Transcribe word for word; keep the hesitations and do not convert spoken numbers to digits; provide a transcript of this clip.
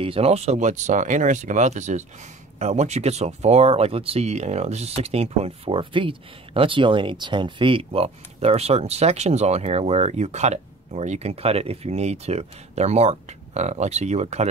And also what's uh, interesting about this is uh, once you get so far, like let's see, you know, this is sixteen point four feet, and let's say you only need ten feet. Well, there are certain sections on here where you cut it, where you can cut it if you need to. They're marked. Uh, like so you would cut it.